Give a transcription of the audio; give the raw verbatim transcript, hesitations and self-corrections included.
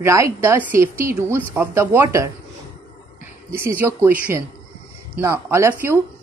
Write the safety rules of the water. This is your question. Now all of you.